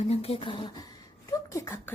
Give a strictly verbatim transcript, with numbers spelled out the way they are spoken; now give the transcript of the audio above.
게가 이렇게 가까이.